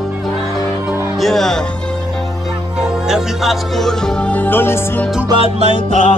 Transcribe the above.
Yeah. Every heart's good, don't listen to bad mind.